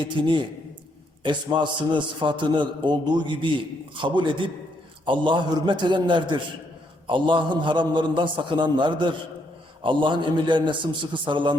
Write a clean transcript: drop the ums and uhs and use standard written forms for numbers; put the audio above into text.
Esmasını, sıfatını olduğu gibi kabul edip Allah'a hürmet edenlerdir. Allah'ın haramlarından sakınanlardır. Allah'ın emirlerine sımsıkı sarılan.